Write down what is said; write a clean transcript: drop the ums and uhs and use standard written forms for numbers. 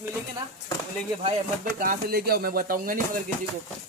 मिलेंगे ना, बोलेंगे भाई अहमद भाई कहाँ से लेके आओ, मैं बताऊंगा नहीं मगर किसी को।